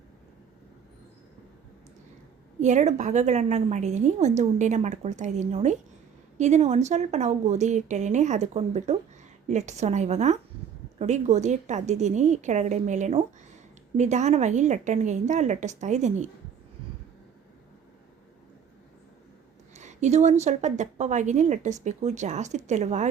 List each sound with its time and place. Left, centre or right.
2.6 s a woman's voice: right
19.7 s a woman's voice: right